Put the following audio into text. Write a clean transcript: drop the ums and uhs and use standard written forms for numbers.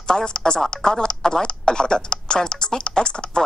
Fire. Azar. Carbon. Oblige. الحركات. Trans. Speak. X. Voice.